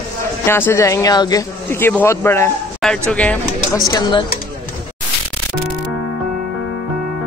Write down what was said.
यहाँ से जाएंगे आगे क्योंकि बहुत बड़ा है। बैठ चुके हैं बस के अंदर।